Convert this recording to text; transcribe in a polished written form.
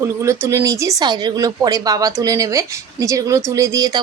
ফুলগুলো তুলে নিয়েছি, সাইডেরগুলো পরে বাবা তুলে নেবে, নিচেরগুলো তুলে দিয়ে।